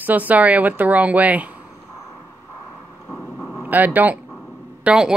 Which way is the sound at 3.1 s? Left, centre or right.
Centre.